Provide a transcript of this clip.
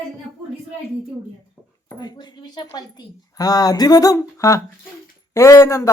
पोरगीच राहिली तेवढी आता. पोरगी बी शपलती. हा, दि बदम. हा, ए नंदा.